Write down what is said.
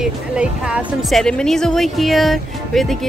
Like have some ceremonies over here where they give.